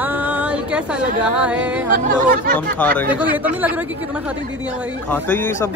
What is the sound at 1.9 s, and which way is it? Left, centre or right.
Speech, right.